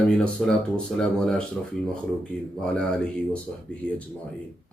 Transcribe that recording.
അസ്സലാത്തു വസ്സലാമു അലാ അഷ്റഫിൽ മഖ്ലൂഖീൻ വഅലാ ആലിഹി വസ്വഹ്ബിഹി അജ്മഈൻ.